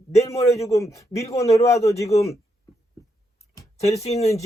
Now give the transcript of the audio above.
내일 모레 지금 밀고 내려와도 지금 될 수 있는.